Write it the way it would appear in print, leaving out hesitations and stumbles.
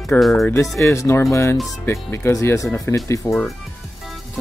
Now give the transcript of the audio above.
This is Norman's pick because he has an affinity for.